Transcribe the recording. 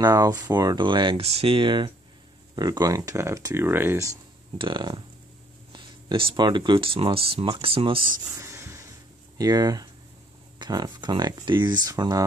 Now for the legs here, we're going to have to erase this part, the gluteus maximus here. Kind of connect these for now.